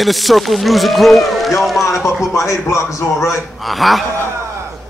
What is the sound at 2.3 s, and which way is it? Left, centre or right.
A man's voice, left.